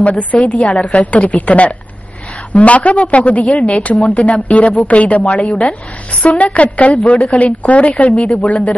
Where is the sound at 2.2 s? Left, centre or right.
Centre.